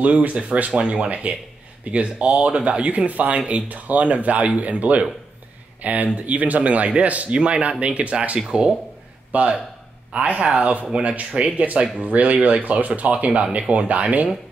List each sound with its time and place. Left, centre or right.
0.0 s speech: right
9.3 s speech: right